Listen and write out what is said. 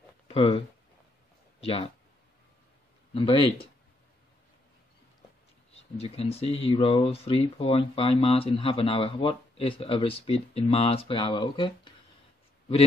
Per yard. Number 8. As you can see, he rode 3.5 miles in half an hour. What is the average speed in miles per hour? Okay. Within